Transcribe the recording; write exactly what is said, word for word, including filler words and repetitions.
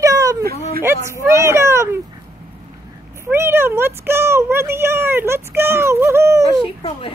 Freedom! It's freedom! Freedom! Let's go! Run the yard! Let's go! Woohoo! Well, she probably